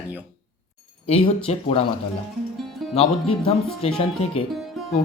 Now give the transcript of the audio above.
এই হচ্ছে পোড়ামাতলা। নবদ্বীপধাম স্টেশন থেকে।